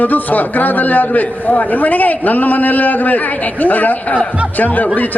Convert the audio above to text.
ಅದು ಸ್ವಗ್ರಹದಲ್ಲಿ ಆಗ್ಬೇಕು. ಓ, ನಿಮ್ಮ ಮನೆಗೆ? ನನ್ನ ಮನೆಯಲ್ಲೇ ಆಗ್ಬೇಕು. ಆಯ್ತು, ಆಯ್ತು. ಹೌದಾ? ಚಂದ ಹುಡುಗಿ.